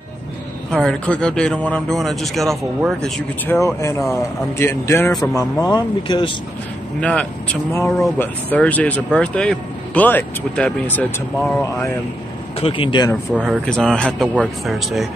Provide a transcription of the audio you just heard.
All right, a quick update on what I'm doing. I just got off of work, as you can tell, and I'm getting dinner for my mom because not tomorrow, but Thursday is her birthday. But with that being said, tomorrow I am cooking dinner for her because I have to work Thursday.